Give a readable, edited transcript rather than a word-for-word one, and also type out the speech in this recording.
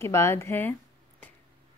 के बाद है।